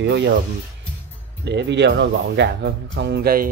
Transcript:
Bây giờ để video nó gọn gàng hơn, không gây.